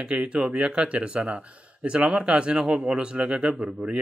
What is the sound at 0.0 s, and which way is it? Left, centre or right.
A man's voice, right.